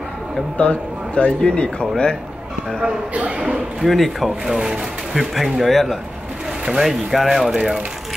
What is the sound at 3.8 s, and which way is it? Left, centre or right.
Speech, centre.